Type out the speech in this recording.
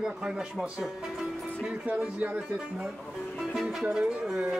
Kaynaşması, büyükleri ziyaret etme, büyükleri.